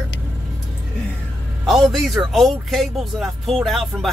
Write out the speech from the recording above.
All of these are old cables that I've pulled out from behind.